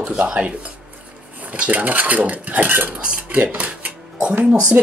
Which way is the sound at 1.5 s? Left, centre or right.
Right.